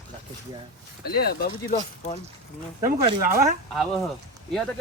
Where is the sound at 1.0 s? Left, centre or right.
Left.